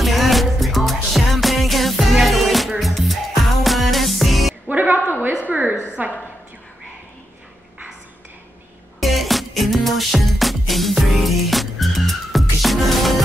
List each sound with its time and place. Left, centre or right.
0.0 s music: centre
4.6 s music: right
5.5 s a sound: right
9.0 s music: centre